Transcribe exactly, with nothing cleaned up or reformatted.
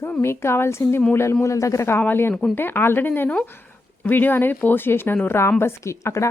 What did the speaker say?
మీకు కావాల్సింది మూలలు మూలల దగ్గర కావాలి అనుకుంటే ఆల్రెడీ నేను వీడియో అనేది పోస్ట్ చేసినాను రాంబస్కి అక్కడ.